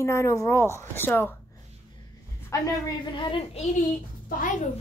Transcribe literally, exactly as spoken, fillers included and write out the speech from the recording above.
Nine overall. So I've never even had an eighty-five overall.